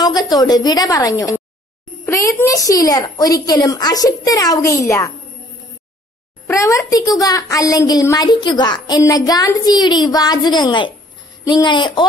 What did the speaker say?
ലോകത്തോട് വിട പറഞ്ഞു. പ്രയത്നശീലർ ഒരിക്കലും അശക്തരാവുകയില്ല. പ്രവർത്തിക്കുക അല്ലെങ്കിൽ മരിക്കുക എന്ന ഗാന്ധിജിയുടെ വാചകങ്ങൾ നിങ്ങളെ.